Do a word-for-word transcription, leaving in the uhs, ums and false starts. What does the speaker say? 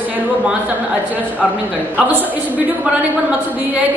Cell हुआ, वहां से आपने अच्छी अच्छी अर्निंग करी। अब दोस्तों इस वीडियो को बनाने का मकसद ये है कि।